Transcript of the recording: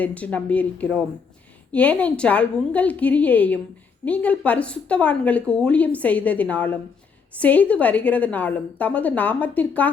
என்று நம்பியிருக்கிறோம். ஏனென்றால் உங்கள் கிரியையையும் நீங்கள் பரிசுத்தவான்களுக்கு ஊழியம் செய்ததினாலும் செய்து வருகிறதுனாலும் தமது நாமத்திற்காக.